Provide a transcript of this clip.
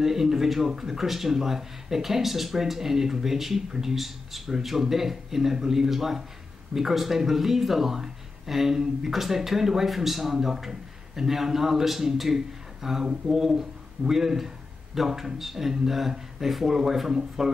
The individual, the Christian's life, that cancer spreads and it eventually produces spiritual death in that believer's life because they believe the lie and because they turned away from sound doctrine and they are now listening to all weird doctrines, and they fall away from following.